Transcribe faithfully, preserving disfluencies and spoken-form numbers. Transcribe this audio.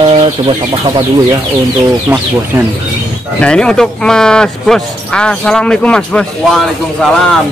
Coba sapa-sapa dulu ya untuk Mas Bosnya nih. Nah, ini untuk Mas Bos. Assalamualaikum Mas Bos. Waalaikumsalam.